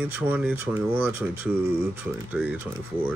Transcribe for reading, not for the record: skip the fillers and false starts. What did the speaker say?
20, 21, 22, 23, 24,